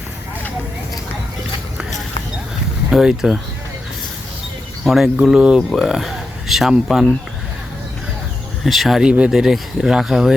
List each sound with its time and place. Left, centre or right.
2.9 s speech: centre
4.9 s speech: centre
8.6 s speech: centre
9.0 s speech: centre
9.3 s speech: centre